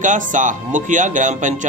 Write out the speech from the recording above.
Sah, मुखिया ग्राम पंचायत।